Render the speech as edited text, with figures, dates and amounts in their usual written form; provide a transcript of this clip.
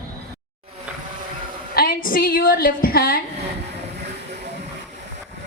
And see your left hand.